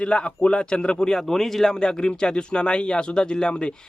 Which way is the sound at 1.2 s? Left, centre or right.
Centre.